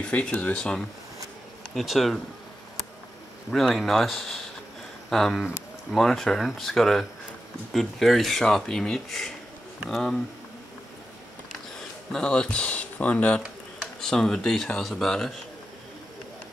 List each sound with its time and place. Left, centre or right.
0.0 s speech: centre
1.8 s speech: centre
3.5 s speech: centre
12.1 s speech: centre
13.7 s speech: centre